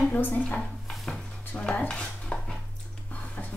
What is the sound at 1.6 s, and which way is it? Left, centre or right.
Dishes, centre.